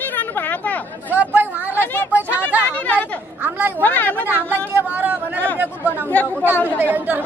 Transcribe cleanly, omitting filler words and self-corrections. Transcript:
सबै उहाँहरूलाई सबै थाहा छ। हामीलाई उहाँहरूले पनि हामीलाई के भएर भनेर बेकुफ बनाउनु भएको।